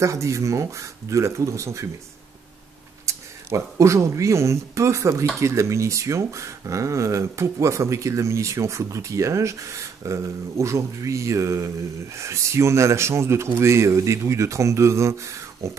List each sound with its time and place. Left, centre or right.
0.0 s speech: right
3.1 s speech: right